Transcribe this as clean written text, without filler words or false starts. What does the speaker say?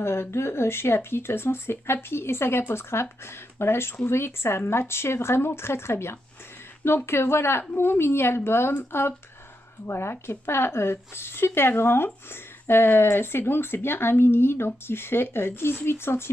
De chez Happy. De toute façon, c'est Happy et Saga Postscrap. Voilà, je trouvais que ça matchait vraiment très très bien. Donc voilà mon mini album, hop, voilà, qui est pas super grand. C'est bien un mini, donc qui fait 18 cm.